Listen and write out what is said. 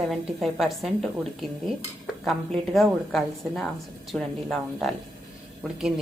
75% ఉడికింది. కంప్లీట్గా ఉడకాల్సిన అవసరం. చూడండి, ఇలా ఉండాలి. ఉడికింది.